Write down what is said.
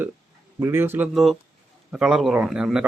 വീഡിയോസിലെന്തോ colour കുറവാണ്. ഞാൻ പിന്നെ.